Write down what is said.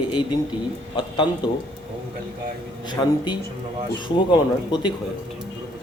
এই দিনটি অত্যন্ত শান্তি ও শুভকামনার প্রতীক হয়ে ওঠে।